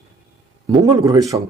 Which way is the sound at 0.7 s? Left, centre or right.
Centre.